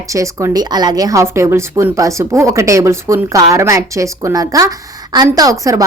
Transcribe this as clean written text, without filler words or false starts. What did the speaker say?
చేసుకోండి. అలాగే half table spoon పసుపు, 1 టేబుల్ స్పూన్ కారం యాడ్ చేసుకున్నాక అంతా ఒకసారి.